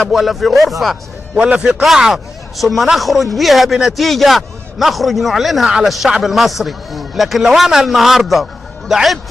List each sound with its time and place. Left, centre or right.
0.1 s a man's voice: centre
1.4 s a man's voice: right
1.7 s a man's voice: centre